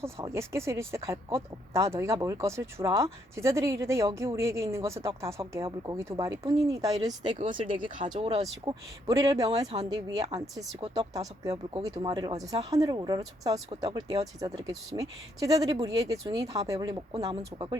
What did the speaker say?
예수께서 이르시되 갈 것 없다. 너희가 먹을 것을 주라. 제자들이 이르되 여기 우리에게 있는 것은 떡 5개와 물고기 2마리뿐이니이다. 이르시되 그것을 내게 가져오라 하시고 무리를 명하여 잔디 위에 앉히시고 떡 5개와 물고기 2마리를 가지사 하늘을 우러러 축사하시고 떡을 떼어 제자들에게 주시매 제자들이 무리에게 주니 다 배불리 먹고 남은 조각을.